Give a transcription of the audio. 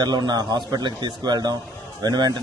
ఉన్న హాస్పిటల్కి తీసుకువెళ్ళడం, వెంటనే.